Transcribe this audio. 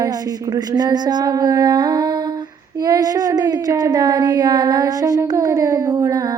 श्रीकृष्ण सावळा, यशोदेच्या दारी आला शंकर भोळा.